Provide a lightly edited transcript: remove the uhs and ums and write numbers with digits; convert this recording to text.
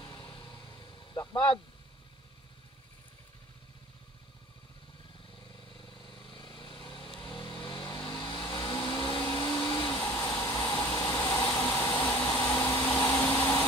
Black bag.